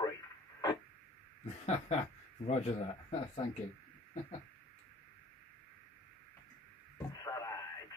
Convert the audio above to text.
Roger that. Thank you.